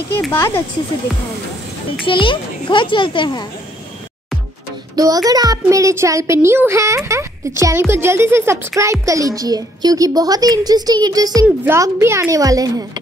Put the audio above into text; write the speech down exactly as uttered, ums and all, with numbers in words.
के बाद अच्छे से दिखाऊंगा। तो चलिए घर चलते हैं। तो अगर आप मेरे चैनल पे न्यू हैं तो चैनल को जल्दी से सब्सक्राइब कर लीजिए, क्योंकि बहुत ही interesting interesting vlog भी आने वाले हैं।